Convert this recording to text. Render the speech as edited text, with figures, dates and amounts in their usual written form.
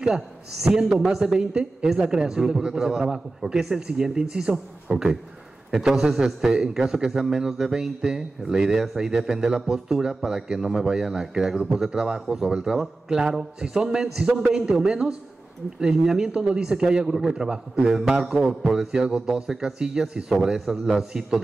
Siendo más de 20, es la creación de grupos de trabajo, que es el siguiente inciso. Ok. Entonces, en caso que sean menos de 20, la idea es ahí defender la postura para que no me vayan a crear grupos de trabajo sobre el trabajo. Claro, si son 20 o menos, el lineamiento no dice que haya grupo de trabajo. Les marco, por decir algo, 12 casillas y sobre esas las cito.